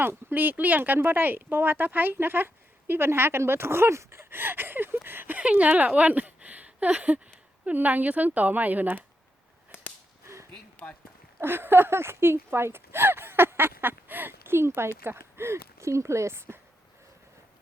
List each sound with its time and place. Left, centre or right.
0.0 s speech: right
4.3 s speech: right
5.4 s a woman's voice: right
10.5 s a sound: left
11.3 s speech: right